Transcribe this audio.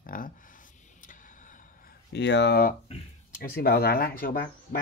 Đó. Thì em xin báo giá lại cho bác.